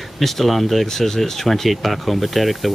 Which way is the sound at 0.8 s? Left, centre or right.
Centre.